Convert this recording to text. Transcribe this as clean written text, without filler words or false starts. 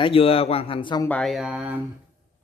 Đã vừa hoàn thành xong bài.